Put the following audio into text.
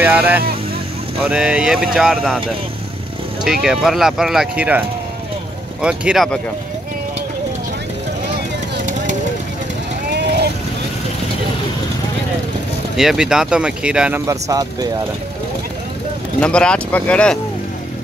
आ रहा है और ये भी 4 दांत है। ठीक है, परला परला खीरा है और खीरा पकड़। ये भी दांतों में खीरा है। नंबर 7 पे आ रहा है। नंबर 8 पकड़।